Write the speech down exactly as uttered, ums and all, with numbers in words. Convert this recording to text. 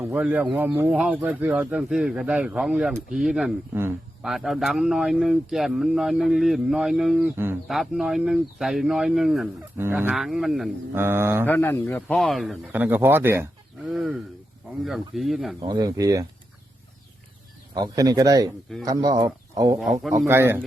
ว่าเลี้ยงหัวหมูเฮาไปซื้อเอาจังที่ก็ได้ของเลี้ยงผีนั่น อืม ปาดเอาดังน้อยหนึงแก้มมันน้อยหนึงลิ้นน้อยหนึง อืม ตับน้อยหนึงใส่น้อยหนึงนั่น อืม กระหางมันนั่น อ่า เท่านั้นก็พ่อเลย ขนาดกระเพาะเตี่ย เออของเลี้ยงผีนั่น ของเรื่องพีเอาแค่นี้ก็ได้คันว่าเอาเอาเอาเอาไก่อะ